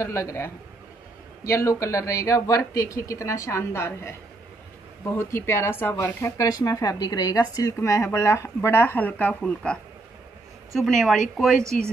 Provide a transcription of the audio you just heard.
लग रहा है, येलो कलर रहेगा। वर्क देखिए कितना शानदार है, बहुत ही प्यारा सा वर्क है। क्रश में फैब्रिक रहेगा, सिल्क में है, बड़ा बड़ा हल्का फुल्का, चुभने वाली कोई चीज।